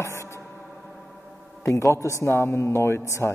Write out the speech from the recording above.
Den Gottesnamen neu zeigt.